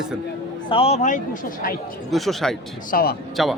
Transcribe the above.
চাওয়া ভাই 260। 260। চাওয়া। চাওয়া।